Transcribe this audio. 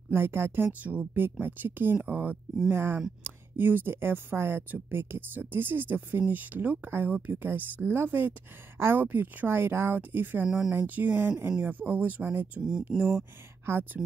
Like I tend to bake my chicken or use the air fryer to bake it. So this is the finished look. I hope you guys love it. I hope you try it out if you're not Nigerian and you have always wanted to know how to.